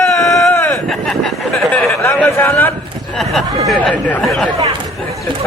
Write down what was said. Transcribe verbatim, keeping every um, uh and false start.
พลังประชารัฐ